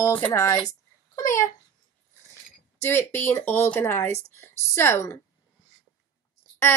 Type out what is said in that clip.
Organised. Come here. Do it being organised. So,